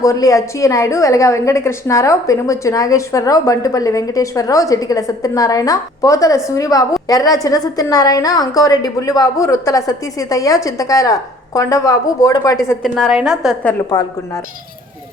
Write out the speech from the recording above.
గొర్లి అచ్చయ్యనాయుడు, వెలగా వెంకటకృష్ణారావు, పెనుముచ్చు నాగేశ్వరరావు, బంటుపల్లి వెంకటేశ్వరరావు, చిటికెల సత్యనారాయణ, పోతల సూరిబాబు, ఎర్ర చిన్న సత్యనారాయణ, అంకవరెడ్డి బుల్లిబాబు, రుత్తల సతీసీతయ్య, చింతకాయల కొండబాబు, బోడపాటి సత్యనారాయణ తదితరులు పాల్గొన్నారు.